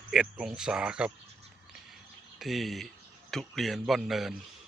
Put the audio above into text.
11 องศาครับ ที่ทุเรียนบ้านเนิน